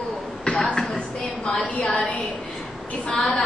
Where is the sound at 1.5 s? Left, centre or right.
Left.